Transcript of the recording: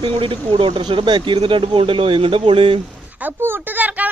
കൂടിയിട്ട് കൂടെ ഓട്ടോറിക്ഷയുടെ ബാക്കിൽ ഇരുന്നിട്ടായിട്ട് പോകണ്ടല്ലോ, എങ്ങോട്ടാ പോണ്? അത് പൂട്ട് തുറക്കാൻ.